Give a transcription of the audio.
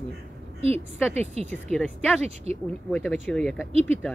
И статистические растяжечки у этого человека, и питание.